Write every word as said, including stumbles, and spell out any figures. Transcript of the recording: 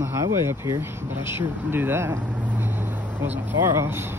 The highway up here, but I sure can do that. Wasn't far off.